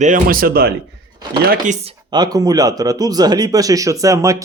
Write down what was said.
Дивимося далі. Якість акумулятора. Тут взагалі пише, що це.